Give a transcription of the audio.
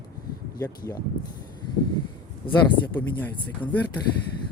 як я. Зараз я поміняю цей конвертер.